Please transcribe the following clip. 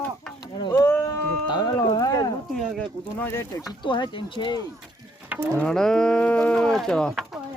No na, coj los.